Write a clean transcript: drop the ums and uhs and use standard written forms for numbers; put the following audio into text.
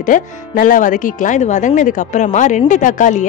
நல்லா வதக்கிக்கலாம். இது வதங்கினதுக்கு அப்புறமா 2 தக்காளியை